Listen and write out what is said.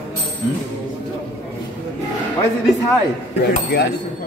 Why is it this high?